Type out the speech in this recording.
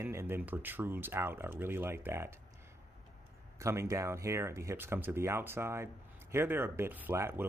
And then protrudes out. I really like that. Coming down here, the hips come to the outside. Here they're a bit flat. Would